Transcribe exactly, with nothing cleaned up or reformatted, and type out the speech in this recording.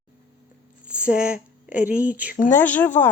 Це річка. Нежива.